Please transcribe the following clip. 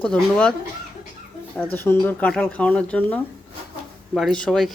ধন্যবাদ এত সুন্দর কাঁঠাল খাওয়ানোর জন্য। বাড়ির সবাই।